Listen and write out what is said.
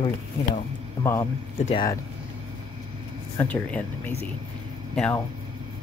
You know, the mom, the dad, Hunter, and Maisie. Now,